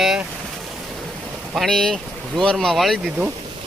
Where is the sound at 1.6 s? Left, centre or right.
Centre.